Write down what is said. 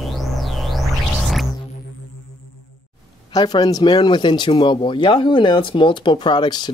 Hi friends, Marin with Into Mobile. Yahoo announced multiple products.